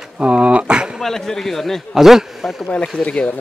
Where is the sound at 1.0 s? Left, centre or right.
Centre.